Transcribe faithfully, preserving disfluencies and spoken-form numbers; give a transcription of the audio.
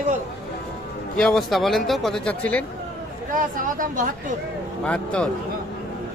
কি অবস্থা বলেন তো, কত চাচ্ছিলেন? এটা চাওয়া দাম বাহাত্তর। বাহাত্তর।